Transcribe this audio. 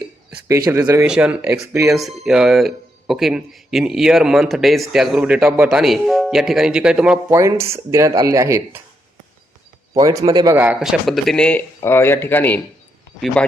Special reservation, experience, okay, in year, month, days, त्याचबरोबर date of birth आणि या ठिकाणी जे काही तुम्हाला पॉईंट्स देण्यात आले आहेत, पॉईंट्समध्ये बघा कशा पद्धतीने या ठिकाणी विभाजन.